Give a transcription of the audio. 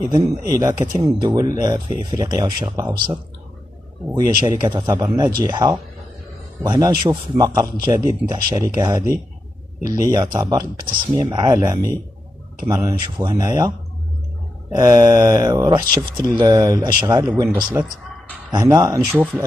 إذن إلى كثير من الدول في إفريقيا والشرق الأوسط، وهي شركة تعتبر ناجحة. وهنا نشوف المقر الجديد نتاع الشركة هذه اللي يعتبر بتصميم عالمي كما رانا نشوفه هنايا. رحت شفت الأشغال وين وصلت. هنا نشوف.